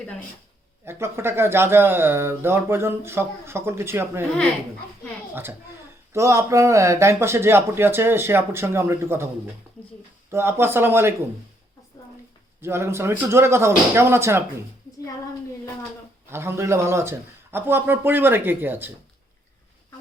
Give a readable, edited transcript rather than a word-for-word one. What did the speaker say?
নেই। 1 লক্ষ টাকা যা যা দেওয়ার প্রয়োজন সকল কিছুই আপনি দিয়ে দিবেন। হ্যাঁ। আচ্ছা, তো আপনার ডাইন পাশে যে আপুটি আছে সে আপুর সঙ্গে আমরা একটু কথা বলবো। জি। তো আপু, আসসালামু আলাইকুম। আসসালামু আলাইকুম। জি, ওয়ালাইকুম সালাম। একটু জোরে কথা বলবো। কেমন আছেন আপনি? জি, আলহামদুলিল্লাহ ভালো। আলহামদুলিল্লাহ ভালো আছেন। আপু, আপনার পরিবারে কে কে আছে?